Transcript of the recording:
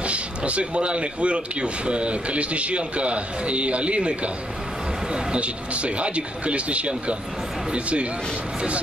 Оцих моральних виродків Колісніченка і Олійника, значить, цей гадік Колісніченка і цей.